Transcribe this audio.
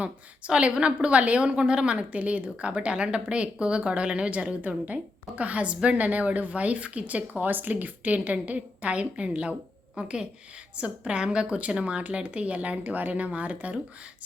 So వాళ్ళు ఇవ్వనప్పుడు వాళ్ళు ఏమనుకుంటారో మనకు తెలియదు. కాబట్టి అలాంటప్పుడే ఎక్కువగా గొడవలు అనేవి జరుగుతూ ఉంటాయి. ఒక హస్బెండ్ అనేవాడు వైఫ్కి ఇచ్చే కాస్ట్లీ గిఫ్ట్ ఏంటంటే time and love. Okay, so ప్రేమగా కూర్చొని మాట్లాడితే ఎలాంటి వారైనా మారుతారు.